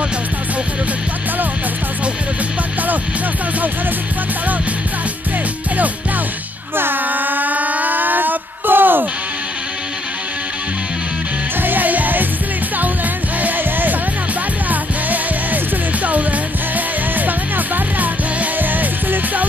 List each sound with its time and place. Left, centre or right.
6.8 s a sound: right
11.6 s music: right
13.4 s music: right
17.9 s music: right